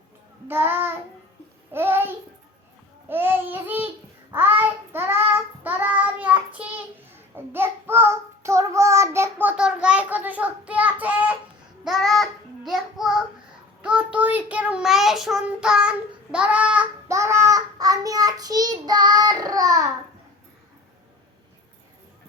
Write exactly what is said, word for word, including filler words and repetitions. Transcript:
দাঁড়া, এই এই এদিক আয়, দাঁড়া দাঁড়া, আমি আছি। দেখবো, ধরবো আর দেখবো তোর গায়ে কত শক্তি আছে। দাঁড়া, দেখবো তো তুই কেন মায়ের সন্তান। দাঁড়া দাঁড়া, আমি আছি, দাঁড়া।